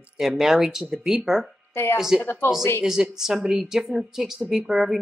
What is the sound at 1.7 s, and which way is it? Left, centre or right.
Speech, left.